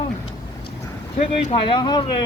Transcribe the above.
책의 다양화를.